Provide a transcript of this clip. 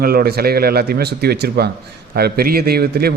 சிலைகள் எல்லாத்தையுமே சுற்றி வச்சுருப்பாங்க. அது பெரிய தெய்வத்திலே.